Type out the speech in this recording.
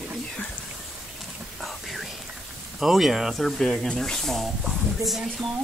Oh, beauty. Oh yeah, they're big and they're small. Big and small?